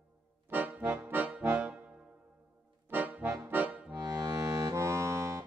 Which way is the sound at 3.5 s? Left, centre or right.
Right.